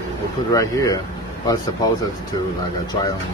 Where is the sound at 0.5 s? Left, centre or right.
Centre.